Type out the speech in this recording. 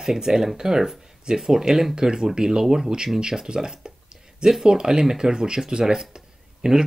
Affect the LM curve. Therefore, LM curve will be lower, which means shift to the left. Therefore, LM curve will shift to the left. In order